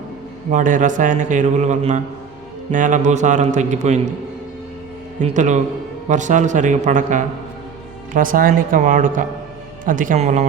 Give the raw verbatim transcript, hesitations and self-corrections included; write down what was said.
వాడే రసాయనిక ఎరువుల వలన నేల భూసారం తగ్గిపోయింది. ఇంతలో వర్షాలు సరిగా పడక రసాయనిక వాడుక అధికం వలన.